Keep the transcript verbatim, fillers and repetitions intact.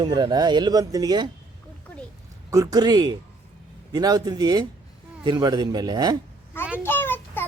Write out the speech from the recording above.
ಉಂಗ್ರನ ಎಲ್ಲಿ ಬಂತು ನಿನಗೆ? ಕುರ್ಕುರಿ. ಕುರ್ಕುರಿ ದಿನಾವು ತಿಂದಿ? ತಿನ್ಬಾರ್ದು ಇನ್ಮೇಲೆ. ಅದಕ್ಕೆ ಇವತ್ತು.